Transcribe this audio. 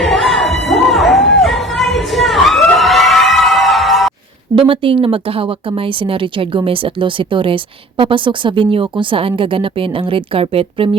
Dumating na magkahawak kamay sina Richard Gomez at Lucy Torres papasok sa venue kung saan gaganapin ang red carpet premiere.